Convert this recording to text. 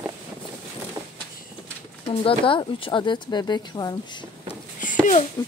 Bunda da 3 adet bebek varmış. Şu.